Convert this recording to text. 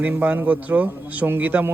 নিম্বায়ন গোত্র, সঙ্গীতা।